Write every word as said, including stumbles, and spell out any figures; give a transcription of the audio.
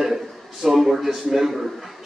Some were dismembered.